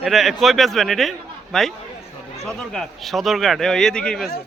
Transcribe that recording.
এটা কই বেচবেন এটি ভাই? সদরঘাট। সদরঘাট, এদিকেই বেচবেন।